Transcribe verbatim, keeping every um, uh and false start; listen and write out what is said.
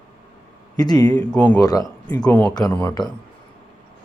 ఇది గోంగూర, ఇంకో మొక్క అన్నమాట.